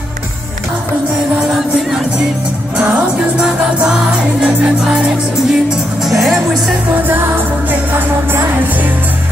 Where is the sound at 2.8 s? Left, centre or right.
Centre.